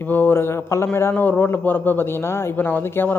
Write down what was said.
இப்போ ஒரு பள்ளமேடான ஒரு ரோட்டில் போகிறப்ப பார்த்தீங்கன்னா இப்போ நான் வந்து கேமரா.